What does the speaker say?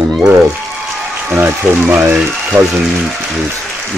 World. And I told my cousin, who's